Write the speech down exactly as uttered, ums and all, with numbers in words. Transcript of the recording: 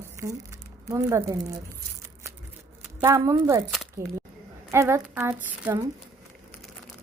Bunu da deniyoruz. Ben bunu da açıp geleyim. Evet, açtım.